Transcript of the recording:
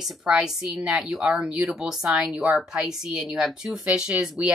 Surprised seeing that you are a mutable sign, you are Pisces, and you have two fishes. We